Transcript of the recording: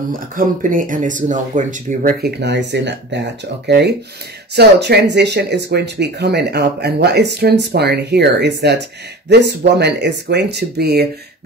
A company and is now going to be recognizing that, okay? So transition is going to be coming up, and what is transpiring here is that this woman is going to be